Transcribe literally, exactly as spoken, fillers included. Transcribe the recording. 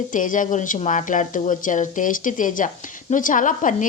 తేజ గురించి మాట్లాడుతూ వచ్చారు. టేస్టీ తేజ, నువ్వు చాలా పన్నీ.